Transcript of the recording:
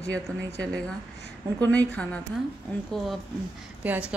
भुजिया तो नहीं चलेगा, उनको नहीं खाना था, उनको अब प्याज का।